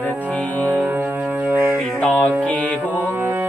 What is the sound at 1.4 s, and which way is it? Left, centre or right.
Music, right.